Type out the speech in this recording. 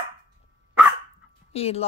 He